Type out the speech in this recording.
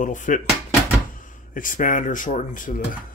It'll fit, expand or shorten to the